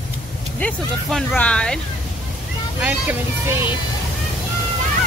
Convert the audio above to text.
This was a fun ride. I can really see.